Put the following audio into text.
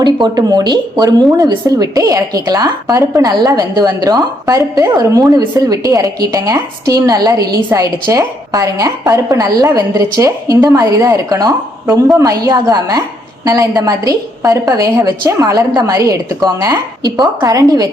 மூடி போட்டு மூடி ஒரு 3 விசில் விட்டு இறக்கிக்கலாம். பருப்பு நல்லா வெந்து வந்துடும். பருப்பு ஒரு 3 விசில் விட்டு இறக்கிட்டேங்க. ஸ்டீம் நல்லா ரிலீஸ் ஆயிடுச்சு. பாருங்க, பருப்பு நல்லா வெந்துருச்சு. இந்த மாதிரி தான் இருக்கணும். ரொம்ப மையாகாம நல்லா இந்த மாதிரி பருப்பை வேக வச்சு மலர்ந்த மாதிரி எடுத்துக்கோங்க. இப்போ கரண்டி வச்சு